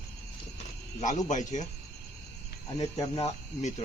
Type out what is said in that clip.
લાલુભાઈ છે અને તેમના મિત્ર.